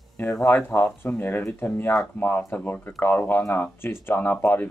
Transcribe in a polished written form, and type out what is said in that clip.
Եվ այդ հարցում երևի թե միակ մարդը, որ կկարողանա ճիշտ ճանապարհի։